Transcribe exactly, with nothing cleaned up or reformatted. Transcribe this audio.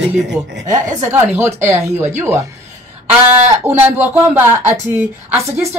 Ilipo. Eh, inaweza ikawa ni hot air hii, wajua. Uh, unaambiwa kwamba ati a suggested.